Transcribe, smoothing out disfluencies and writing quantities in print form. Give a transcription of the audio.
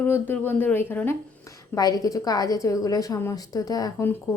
রোদ্দুর বন্ধুর ওই কারণে বাইরে কিছু কাজ আছে, ওইগুলো সমস্তটা এখন।